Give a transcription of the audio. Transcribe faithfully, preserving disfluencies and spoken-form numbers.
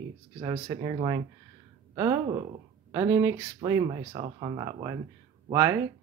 Because I was sitting here going, oh, I didn't explain myself on that one. Why?